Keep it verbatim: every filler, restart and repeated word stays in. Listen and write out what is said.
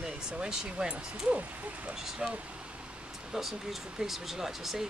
So when she went, I said, oh, what? She said, oh, I've got some beautiful pieces, would you like to see